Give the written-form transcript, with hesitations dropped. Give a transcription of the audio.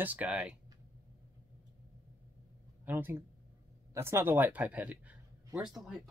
This guy. I don't think that's not the light pipette. Where's the light?